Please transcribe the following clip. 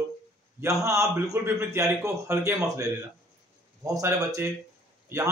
यहाँ आप बिल्कुल भी अपनी तैयारी को हल्के मत ले लेना। बहुत सारे बच्चे यहाँ।